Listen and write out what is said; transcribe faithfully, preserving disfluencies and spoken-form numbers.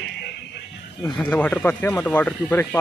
मतलब water park है, मतलब वाटर के ऊपर एक पार्क।